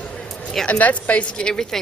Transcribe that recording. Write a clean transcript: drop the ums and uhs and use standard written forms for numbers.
Yeah. And that's basically everything.